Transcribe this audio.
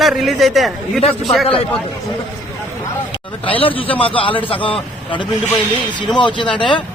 Release అయితే YouTube అయిపోద్ది. Trailer చూసే మాకు ఆల్రెడీ సగం కడుపు నిండిపోయింది. ఈ సినిమా వచ్చిందంటే.